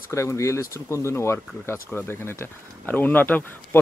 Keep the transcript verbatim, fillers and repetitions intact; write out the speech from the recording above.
করা এবং real stone কোন ধরনের ওয়ার্কের কাজ করা দেখেন এটা। আর অন্যটা।